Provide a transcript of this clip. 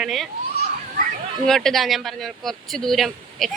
ഇങ്ങോട്ട് ഇതാ ഞാൻ പറഞ്ഞ കുറച്ച് ദൂരം.